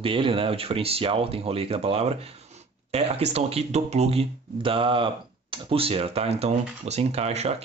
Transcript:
Dele, né? O diferencial, tem rolê aqui na palavra, é a questão aqui do plug da pulseira, tá? Então você encaixa.